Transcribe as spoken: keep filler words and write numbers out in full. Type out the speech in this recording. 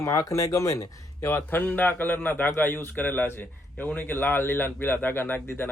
આંખને ગમે ને એવા ઠંડા કલરના ધાગા યુઝ કરેલા છે. એવું નહીં કે લાલ, લીલા ને પીળા ધાગા નાખી દીધા.